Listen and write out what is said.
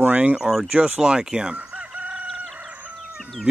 Ring are just like him.